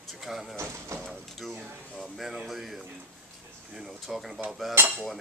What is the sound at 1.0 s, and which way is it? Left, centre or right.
Printer, centre.